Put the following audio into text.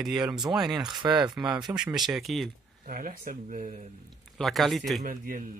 ديالهم زوينين، خفاف، ما فيهمش مشاكل. على حسب la qualité. الاستعمال ديال.